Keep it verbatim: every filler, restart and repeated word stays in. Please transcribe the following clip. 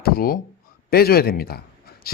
앞으로 빼줘야 됩니다.